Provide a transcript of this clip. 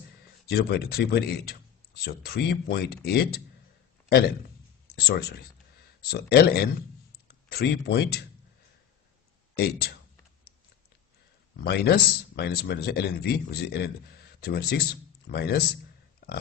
0.3.8. So 3.8 ln, sorry. So ln 3.8 minus minus minus ln V, which is ln 3.6 minus.